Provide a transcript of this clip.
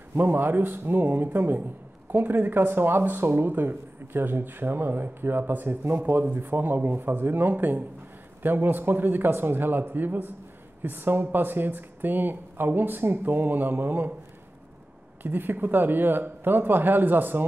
Mamários no homem também. Contraindicação absoluta, que a gente chama, né, que a paciente não pode de forma alguma fazer, não tem. Tem algumas contraindicações relativas, que são pacientes que têm algum sintoma na mama que dificultaria tanto a realização.